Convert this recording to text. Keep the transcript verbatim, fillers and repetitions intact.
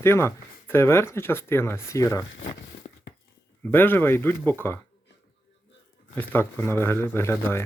Це верхня частина сіра, бежева йдуть бока. Ось так вона виглядає.